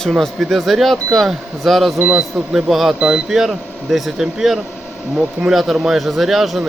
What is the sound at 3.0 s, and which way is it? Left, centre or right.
Speech, centre.